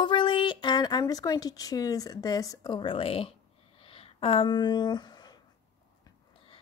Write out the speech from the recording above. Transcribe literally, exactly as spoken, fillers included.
Overlay, and I'm just going to choose this overlay. Um,